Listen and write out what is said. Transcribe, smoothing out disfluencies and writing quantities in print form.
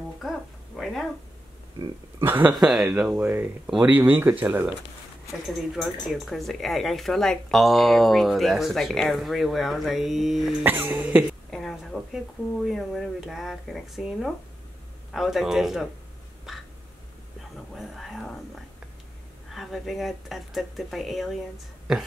Woke up right now. No way. What do you mean Coachella though? Because they drugged you. Because I feel like everything was like everywhere. I was like, and I was like, okay, cool. You know, I'm gonna relax. And next thing you know, I was like this, look. I don't know where the hell I'm like. Have I been abducted by aliens?